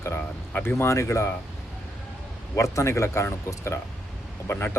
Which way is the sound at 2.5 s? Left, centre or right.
Left.